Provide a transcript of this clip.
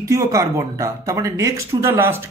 দ্বিতীয় কার্বনটা, তার মানে next to the last.